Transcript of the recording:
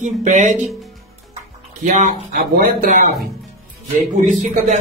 Impede que a boia trave. E aí por isso fica